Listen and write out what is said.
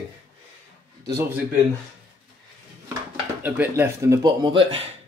There's obviously been a bit left in the bottom of it.